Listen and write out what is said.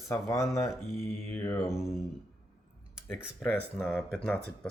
Саванна і Експрес на 15.